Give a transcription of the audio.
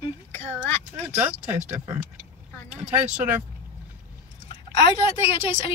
Correct. It does taste different. I know. It tastes sort of... I don't think it tastes any